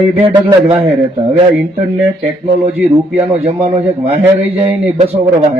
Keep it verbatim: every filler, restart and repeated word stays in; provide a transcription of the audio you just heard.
એ બે ડગલા જ વાહે રહેતા. હવે આ ઇન્ટરનેટ, ટેકનોલોજી, રૂપિયાનો જમાનો છે કે વાહે રહી જાય ને બસો વર્ષ વાહે.